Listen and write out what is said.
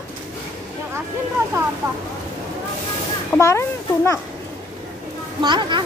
Yang asin rasa apa? Kemarin tuna. Kemarin.